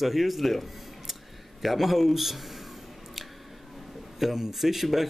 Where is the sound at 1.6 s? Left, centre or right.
Centre.